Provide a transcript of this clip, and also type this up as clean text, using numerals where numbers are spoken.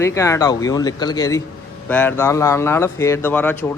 گھینٹ آؤ گی ہن نکل کے ایہدی پیردان لاؤن نال فیر دوبارہ چھوٹا۔